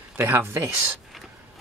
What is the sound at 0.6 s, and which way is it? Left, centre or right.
Speech, right.